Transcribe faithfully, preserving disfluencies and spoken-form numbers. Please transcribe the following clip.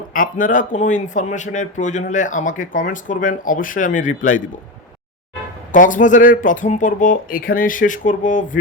আপনারা কোনো ইনফরমেশনের প্রয়োজন হলে আমাকে কমেন্টস করবেন, অবশ্যই আমি রিপ্লাই দিব। কক্সবাজারের প্রথম পর্ব এখানেই শেষ করব।